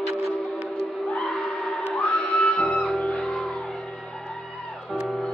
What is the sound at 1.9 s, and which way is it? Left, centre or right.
Music, left.